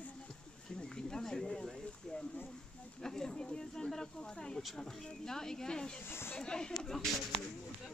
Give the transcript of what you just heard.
Az ember akkor feljön. Na, igen.